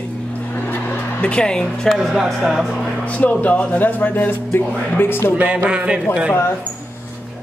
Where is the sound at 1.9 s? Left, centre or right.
Centre.